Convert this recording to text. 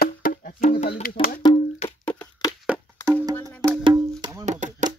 একসঙ্গে তালিতে সবাই আমার মতো।